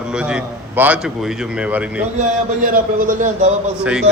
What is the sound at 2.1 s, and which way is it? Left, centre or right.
A man's voice, right.